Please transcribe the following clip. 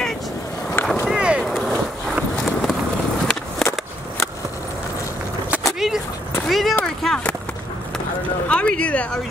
Bitch! Shit. Redo or count? I don't know. I'll redo that.